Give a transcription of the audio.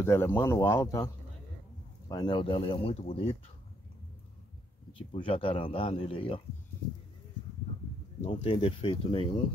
Dela é manual, tá? O painel dela é muito bonito. Tipo jacarandá nele aí, ó. Não tem defeito nenhum.